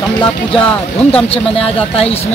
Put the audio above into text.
कमला पूजा धूमधाम से मनाया जाता है। इसमें।